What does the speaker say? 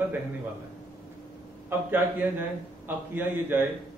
रहने वाला है। अब क्या किया जाए? अब किया ये जाए।